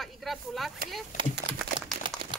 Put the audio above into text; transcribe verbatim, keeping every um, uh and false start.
I gratulacje.